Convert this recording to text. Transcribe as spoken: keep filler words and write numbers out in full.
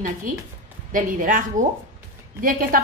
Aquí, de liderazgo, de que esta